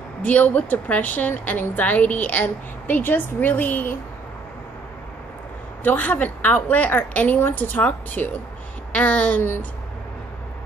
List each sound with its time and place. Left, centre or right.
0.2 s a woman's voice: left
5.9 s a woman's voice: left